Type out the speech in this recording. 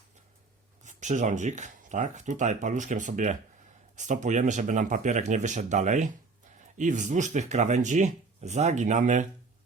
W przyrządzik, tak? Tutaj paluszkiem sobie stopujemy, żeby nam papierek nie wyszedł dalej. I wzdłuż tych krawędzi zaginamy.